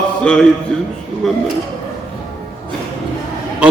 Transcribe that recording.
Sahipsiz Müslümanlar.